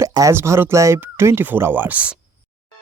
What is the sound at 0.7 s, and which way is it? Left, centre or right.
Speech, right.